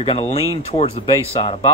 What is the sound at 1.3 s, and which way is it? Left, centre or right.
Speech, left.